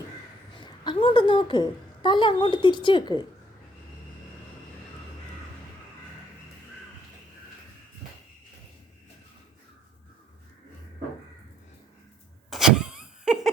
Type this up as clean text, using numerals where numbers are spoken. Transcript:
അങ്ങോട്ട് നോക്ക്, തല അങ്ങോട്ട് തിരിച്ചു വെക്ക്.